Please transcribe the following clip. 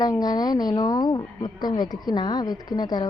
నేను మొత్తం వెతికిన.